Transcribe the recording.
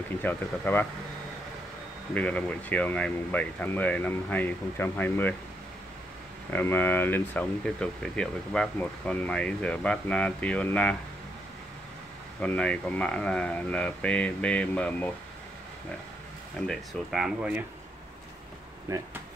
Kính chào tất cả các bác. Bây giờ là buổi chiều ngày 7 tháng 10 năm 2020. Mà lên sóng tiếp tục giới thiệu với các bác một con máy rửa bát Nationa. Con này có mã là NPBM1. Đấy, em để số 8 các bác nhé. Đấy.